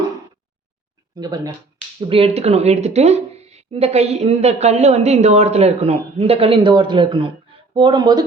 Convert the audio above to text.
இங்கே பாருங்கள், இப்படி எடுத்துக்கணும். எடுத்துட்டு இந்த கல் வந்து இந்த ஓரத்தில் இருக்கணும், இந்த கல் இந்த ஓரத்தில் இருக்கணும். போடும்போது.